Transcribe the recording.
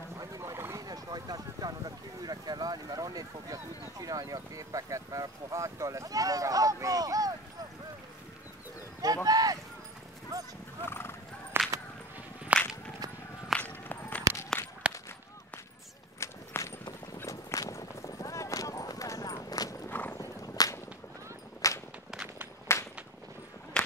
Annyi majd a méneshajtás után oda kívülre kell állni, mert onnét fogja tudni csinálni a képeket, mert akkor háttal leszünk magának végig. Hova?